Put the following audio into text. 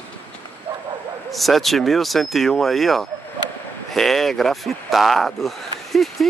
7101 aí, ó. É, grafitado.